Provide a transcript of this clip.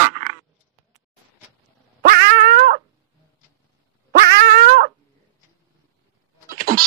(no speech)